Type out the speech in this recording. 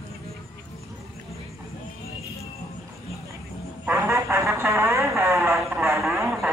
Untuk besok sore saya ulang kembali.